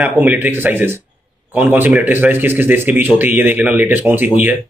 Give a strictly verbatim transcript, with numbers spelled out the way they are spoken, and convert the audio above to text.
आपको military exercises, कौन कौन सी मिलिट्री एक्सरसाइज किस किस देश के बीच होती है ये देख लेना, लेटेस्ट कौन सी हुई है।